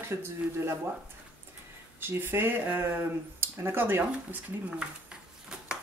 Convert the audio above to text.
De la boîte. J'ai fait un accordéon. Où est-ce qu'il est mon...